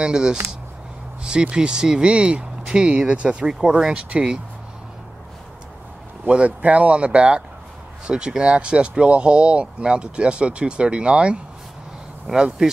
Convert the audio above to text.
Into this CPCV T that's a 3/4 inch T with a panel on the back so that you can access, drill a hole, mount it to SO239. Another piece